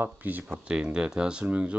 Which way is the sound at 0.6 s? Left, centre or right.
Centre.